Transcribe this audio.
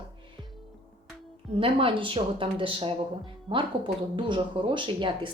Нема нічого там дешевого. Марко Поло дуже хороший, якісний.